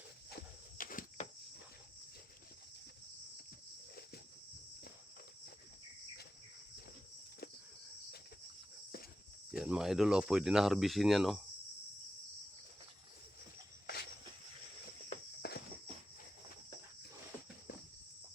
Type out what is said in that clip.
Yan mga idol, oh, pwede na harvestin yan oh.